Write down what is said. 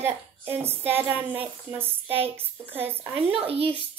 Instead, I make mistakes because I'm not used